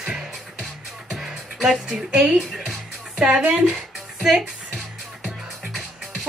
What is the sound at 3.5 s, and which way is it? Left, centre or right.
Music, centre.